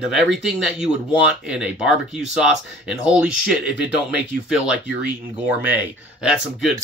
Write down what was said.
Of everything that you would want in a barbecue sauce, and holy shit if it don't make you feel like you're eating gourmet. That's some good